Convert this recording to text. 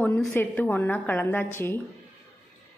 ஒன்று சேர்த்து ஒன்றா கலந்தாச்சு.